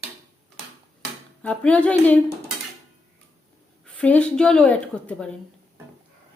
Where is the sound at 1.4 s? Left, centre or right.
Centre.